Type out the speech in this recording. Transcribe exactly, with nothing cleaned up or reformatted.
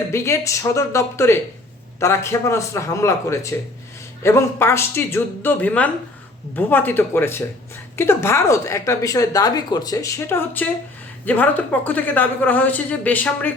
Brigade সদর দপ্তরে তারা ক্ষেপণাস্ত্র হামলা করেছে এবং পাঁচটি যুদ্ধ বিমান ভূপাতিত করেছে। কিন্তু ভারত একটা বিষয়ে দাবি করছে, সেটা হচ্ছে যে ভারতের পক্ষ থেকে দাবি করা হয়েছে যে বেসামরিক।